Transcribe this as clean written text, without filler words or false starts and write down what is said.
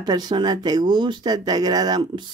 Persona te gusta, te agrada.